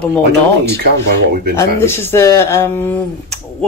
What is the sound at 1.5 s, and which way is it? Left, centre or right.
Speech, centre.